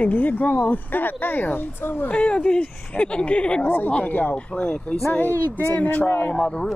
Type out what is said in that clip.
Get his grandma. God damn. He gonna get his grandma. I say you think y'all were playing, 'cause he said you tried him out the real.